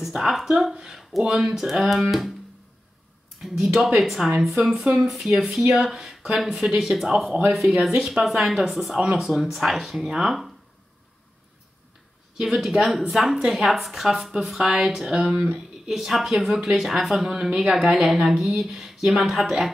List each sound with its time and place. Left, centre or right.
0.0 s speech: centre
3.7 s speech: centre
4.8 s speech: centre
5.1 s speech: centre
7.9 s speech: centre
8.2 s speech: centre
12.4 s speech: centre; by 15.6 s right
15.9 s speech: centre